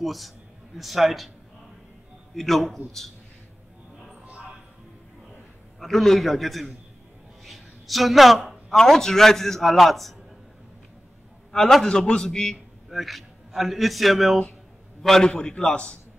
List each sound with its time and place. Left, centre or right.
0.0 s a man's voice: centre
2.3 s a man's voice: centre
5.8 s a man's voice: centre
11.5 s a man's voice: centre
12.9 s a man's voice: centre; by 16.0 s left